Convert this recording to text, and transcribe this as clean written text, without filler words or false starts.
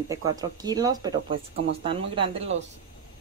4 kilos, pero pues como están muy grandes los